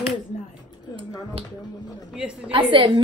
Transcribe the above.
No, it's not. It's not no damn lemonade. Yes, it is. I said.